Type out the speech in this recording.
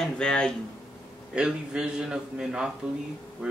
Value. Early version of Monopoly where